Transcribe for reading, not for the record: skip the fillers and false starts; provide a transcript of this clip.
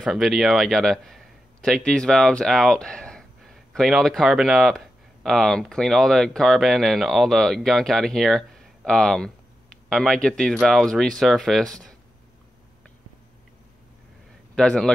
Different video. I gotta take these valves out, clean all the carbon up, clean all the carbon and all the gunk out of here. I might get these valves resurfaced. Doesn't look